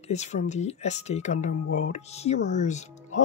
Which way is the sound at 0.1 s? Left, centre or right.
Left.